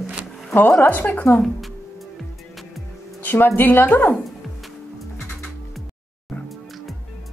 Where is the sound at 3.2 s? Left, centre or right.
Left.